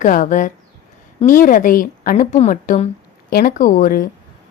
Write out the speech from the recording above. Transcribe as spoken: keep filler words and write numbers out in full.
அவர், நீர் அதை அனுப்புமட்டும் எனக்கு ஒரு.